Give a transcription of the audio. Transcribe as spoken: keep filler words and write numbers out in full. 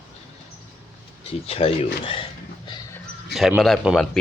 ที่ใช้อยู่ ใช้มาได้ประมาณปี